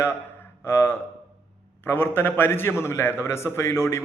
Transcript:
പ്രവർത്തന പരിചയമൊന്നുമില്ലായിരുന്നു. അവർ SFIയിലോ.